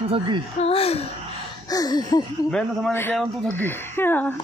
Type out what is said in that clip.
तू थक गई? मैं इतना सामान लेके आया हूँ, तू थक गई? हाँ।